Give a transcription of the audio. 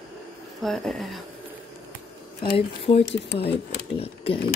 5:45 o'clock, guys.